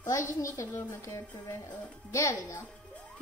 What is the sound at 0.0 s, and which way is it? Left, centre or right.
A child's voice, left.